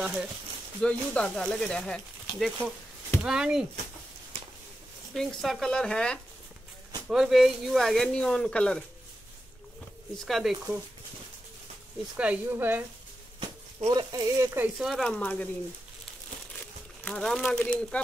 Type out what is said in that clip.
है जो यू धागा लग रहा है। देखो रानी पिंक सा कलर है और वे यू आ गया नियॉन कलर। इसका देखो, इसका यू है और एक है इसमें रामा ग्रीन। हाँ, रामा ग्रीन का।